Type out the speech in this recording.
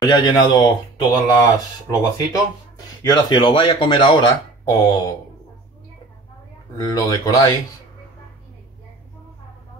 Ya he llenado todos los vasitos. Y ahora si lo vais a comer ahora o lo decoráis.